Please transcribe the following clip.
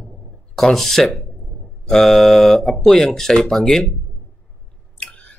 Konsep apa yang saya panggil.